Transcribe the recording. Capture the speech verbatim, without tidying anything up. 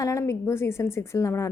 Malayalam big boss season സിക്സിൽ നമ്മുടെ.